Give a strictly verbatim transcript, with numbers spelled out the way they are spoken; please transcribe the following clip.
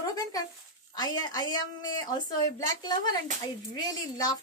হবেন, কারণ I I am also a black lover and I really love.